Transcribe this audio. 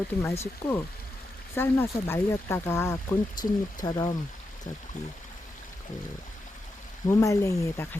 도 맛있고 삶아서 말렸다가 곤충잎처럼 저기 그 무말랭이에다.